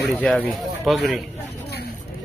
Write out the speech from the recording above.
છે આવી પગડી.